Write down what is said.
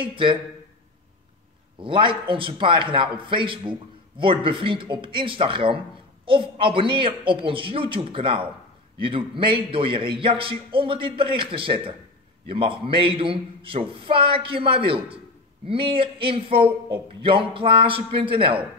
Like onze pagina op Facebook, word bevriend op Instagram of abonneer op ons YouTube kanaal. Je doet mee door je reactie onder dit bericht te zetten. Je mag meedoen zo vaak je maar wilt. Meer info op janklaassen.nl.